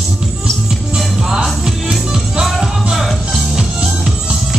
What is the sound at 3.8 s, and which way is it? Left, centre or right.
Music, centre.